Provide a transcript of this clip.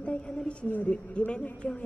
大花火師による夢の共演。